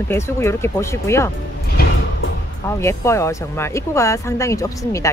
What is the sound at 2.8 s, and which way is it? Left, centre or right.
Speech, centre.